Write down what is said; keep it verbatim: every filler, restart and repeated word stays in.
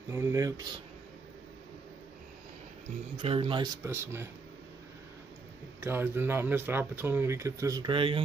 No nips. Very nice specimen. Guys, do not miss the opportunity to get this dragon.